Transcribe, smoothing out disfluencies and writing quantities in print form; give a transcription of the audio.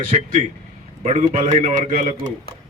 శక్తి బడుగు బలహీన వర్గాలకు.